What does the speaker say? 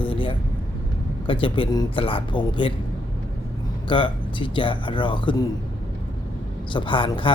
เนี่ย ก็จะเป็นตลาดพงเพชร ก็ที่จะรอขึ้น สะพานข้าม